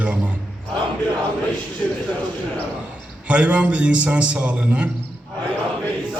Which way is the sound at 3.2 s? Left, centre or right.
Right.